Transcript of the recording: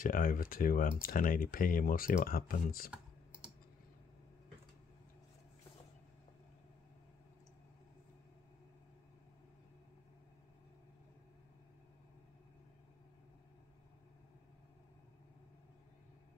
It over to 1080p and we'll see what happens.